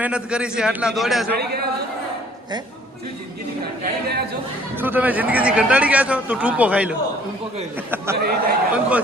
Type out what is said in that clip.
મહેનત કરી છે, આટલા દોડ્યા છો, હે? શું તમે જિંદગીથી કંટાળી ગયા છો? તો ટૂંપો ખાઈ લો. પંખો.